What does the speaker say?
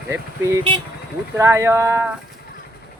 Happy Uttarayan.